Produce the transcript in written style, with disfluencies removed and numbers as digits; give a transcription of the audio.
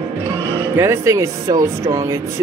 Yeah, this thing is so strong. It's